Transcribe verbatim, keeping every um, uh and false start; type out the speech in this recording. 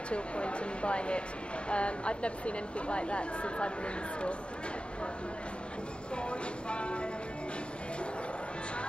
Till point and buying it. Um, I've never seen anything like that since I've been in the store.